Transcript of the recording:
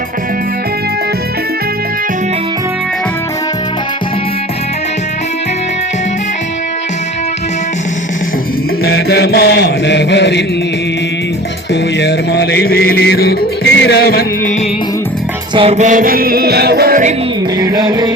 உன்னதமானவரின் உயர் மறைவிலிருக்கிறவன் சர்வ வல்லவரின் நிழலில்.